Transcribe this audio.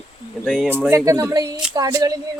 എന്താ ഈ നമ്മളെ ഇതൊക്കെ നമ്മൾ ഈ കാടുകളിൽ നിന്ന്.